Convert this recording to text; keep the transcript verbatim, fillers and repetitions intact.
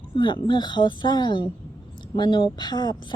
เมื่อเขาสร้าง มโนภาพ